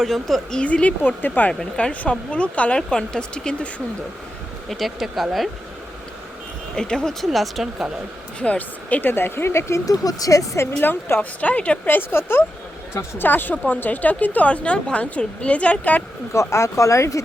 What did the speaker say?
পর্যন্ত ইজিলি পরতে পারবেন, কারণ সবগুলো কালার কন্ট্রাস্টই কিন্তু সুন্দর। এটা একটা কালার, এটা হচ্ছে last on colour. Shorts এটা দেখেন, এটা কিন্তু হচ্ছে সেমি লং টপসটা। এটা প্রাইস কত? 450। এটাও কিন্তু অরিজিনাল ভাঙচুর, ব্লেজার কাট কলারের।